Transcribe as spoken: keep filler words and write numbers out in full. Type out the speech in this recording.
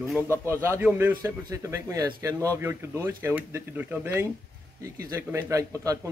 O nome da pousada e o meu sempre você também conhece, que é nove oito dois, que é oito dois também. E quiser também entrar em contato.